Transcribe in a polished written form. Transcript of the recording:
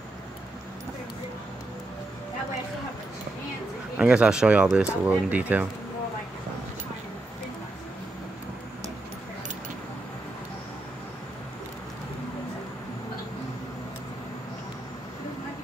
I guess I'll show y'all this a little in detail.